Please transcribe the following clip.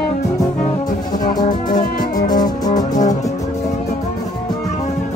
(no speech)